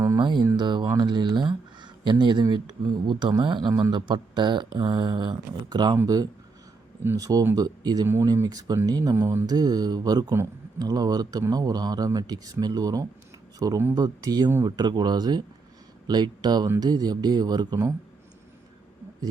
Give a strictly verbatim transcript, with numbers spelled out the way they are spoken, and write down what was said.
இந்த வாணலியில் எண்ணெய் எதுவும் விட் ஊற்றாம நம்ம அந்த பட்டை, கிராம்பு, சோம்பு இது மூணையும் மிக்ஸ் பண்ணி நம்ம வந்து வறுக்கணும். நல்லா வறுத்தோம்னா ஒரு ஆரோமேட்டிக் ஸ்மெல் வரும். ஸோ ரொம்ப தீயவும் விட்டுறக்கூடாது. லைட்டாக வந்து இது அப்படியே வறுக்கணும். இது.